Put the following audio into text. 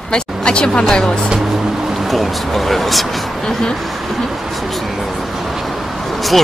А чем понравилось? Полностью понравилось. Собственно, сложно.